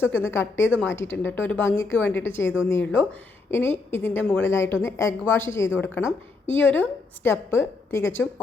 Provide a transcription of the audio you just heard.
ഒക്കെ ഒന്ന് കട്ട് ചെയ്ത് മാറ്റിയിട്ടുണ്ട് കേട്ടോ. ഒരു ഭംഗിക്ക് വേണ്ടിയിട്ട് ചെയ്തു എന്നേ ഉള്ളൂ. ഇനി ഇതിന്റെ മുകളിലായിട്ടൊന്ന് എഗ് വാഷ് ചെയ്ത് കൊടുക്കണം. ഈ ഒരു സ്റ്റെപ്പ് തികച്ചും